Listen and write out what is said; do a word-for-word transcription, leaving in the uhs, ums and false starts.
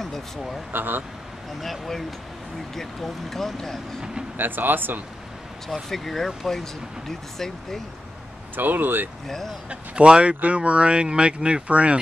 Before. Uh-huh. And that way we'd get golden contacts. That's awesome. So I figure airplanes would do the same thing. Totally. Yeah. Fly boomerang, make new friends.